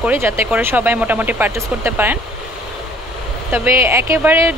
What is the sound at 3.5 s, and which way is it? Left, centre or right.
Speech, centre.